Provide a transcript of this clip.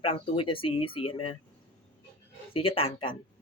ปรางค์ตูจะสีเห็นไหม สีจะต่างกัน